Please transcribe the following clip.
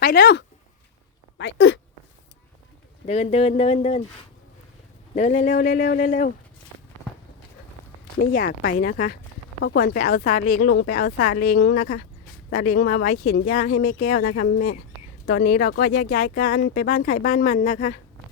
ไปเร็ว ไปอื้อ เดินเดินเดินเดิน เดินเร็วเร็วเร็วเร็วเร็ว ไม่อยากไปนะคะเพราะควรไปเอาซาเล้งลงไปเอาซาเล้งนะคะซาเล้งมาไว้เข็นหญ้าให้แม่แก้วนะคะแม่ตอนนี้เราก็แยกย้ายกันไปบ้านใครบ้านมันนะคะ